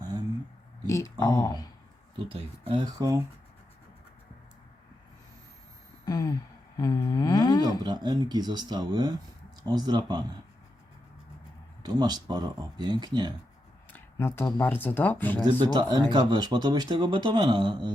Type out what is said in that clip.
M i O. Tutaj echo. No i dobra, Enki zostały ozdrapane. Tu masz sporo, o, pięknie. No to bardzo dobrze. No gdyby ta słuchaj. Enka weszła, to byś tego Beethovena.